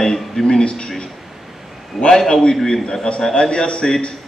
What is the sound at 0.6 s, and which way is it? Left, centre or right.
Speech, left.